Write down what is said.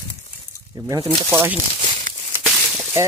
Eu mesmo não tenho muita coragem não.